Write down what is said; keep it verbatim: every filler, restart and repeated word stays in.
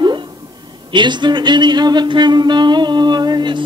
Is there any other kind of noise?